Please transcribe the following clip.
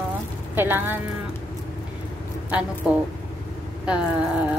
Kailangan, ano po,